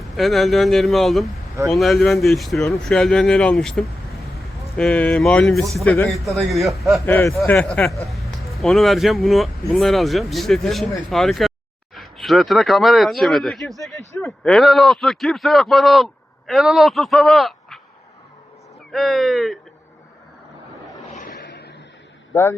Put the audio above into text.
En eldivenlerimi aldım. Evet. Onun eldiven değiştiriyorum. Şu eldivenleri almıştım. Malum bir siteden. Kayıtlara giriyor. Evet. Onu vereceğim. Bunları alacağım. Bisiklet için. Harika. Suretine kamera yetişemedi. Kimse geçti mi? Helal olsun. Kimse yok Varol. Helal olsun sana. Hey. Ben